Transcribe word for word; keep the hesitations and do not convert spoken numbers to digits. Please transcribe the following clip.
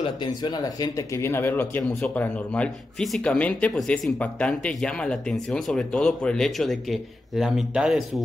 La atención a la gente que viene a verlo aquí al Museo Paranormal. Físicamente, pues es impactante, llama la atención, sobre todo por el hecho de que la mitad de su